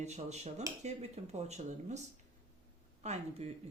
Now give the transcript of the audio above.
Çalışalım ki bütün poğaçalarımız aynı büyüklükte.